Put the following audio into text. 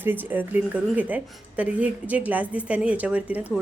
Fridge clean करून घेत आहे. तर हे जे ग्लास दिसत आहे ना, याच्यावरती ना थोडं.